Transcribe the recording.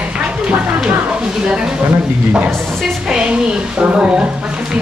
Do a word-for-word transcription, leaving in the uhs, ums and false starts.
Mana giginya? Persis kayak ini. Sama ya. Pas kesini.